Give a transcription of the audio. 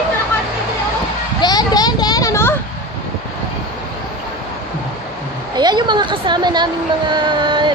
Den, ano? Ayan yung mga kasama naming mga.